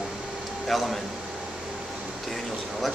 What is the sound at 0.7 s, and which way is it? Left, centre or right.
Speech, centre.